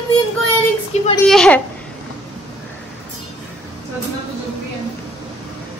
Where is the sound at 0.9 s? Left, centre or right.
Left.